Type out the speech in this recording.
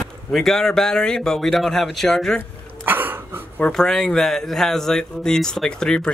We got our battery, but we don't have a charger. We're praying that it has at least like 3%